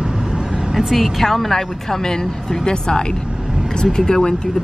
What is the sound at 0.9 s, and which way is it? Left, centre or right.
A woman's voice, centre.